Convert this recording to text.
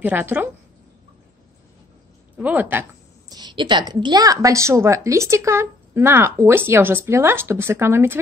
Оператору. Вот так. Итак, для большого листика на ось я уже сплела, чтобы сэкономить